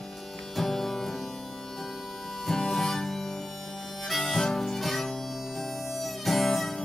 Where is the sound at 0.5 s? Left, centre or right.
Centre.